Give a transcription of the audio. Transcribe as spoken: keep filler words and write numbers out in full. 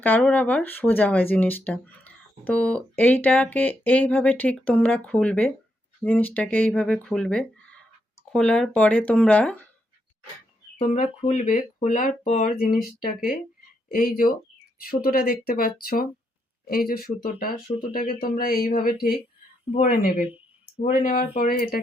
কারোর আবার সোজা হয় জিনিসটা। তো এইটাকে এইভাবে ঠিক তোমরা খুলবে, জিনিসটাকে এইভাবে খুলবে। খোলার পরে তোমরা তোমরা খুলবে, খোলার পর জিনিসটাকে এই যে সুতোটা দেখতে পাচ্ছ, এই যে সুতোটা, সুতোটাকে তোমরা এইভাবে ঠিক ভরে নেবে। ভরে নেওয়ার পরে এটা।